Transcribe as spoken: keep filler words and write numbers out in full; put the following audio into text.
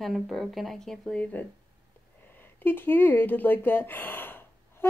Kind of broken. I can't believe it deteriorated like that.